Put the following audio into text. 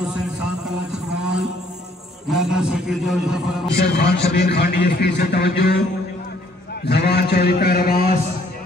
Khan Shabir Khan DSP से तवज्जो। जवान चौधरी ताहिर अब्बास।